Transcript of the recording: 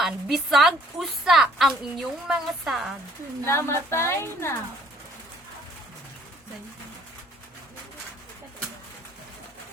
Bisag usa ang inyong mga saad. Namatay na.